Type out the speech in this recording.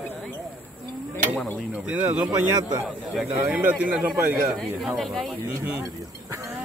I don't want to lean over. Tiene la trompa ñata. La hembra tiene la trompa delgada. Be a hell of a YouTube video.